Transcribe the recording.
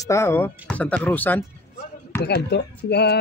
Oh, Santa Cruzan. Kakanto.